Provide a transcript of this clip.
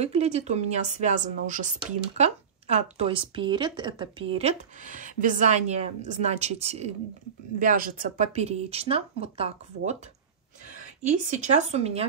Выглядит. У меня связана уже спинка, то есть перед, это перед. Вязание, значит, вяжется поперечно, вот так вот. И сейчас у меня